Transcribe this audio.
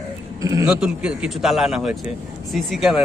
নতুন কিছু তালা আনা হয়েছে, সিসি ক্যামেরা।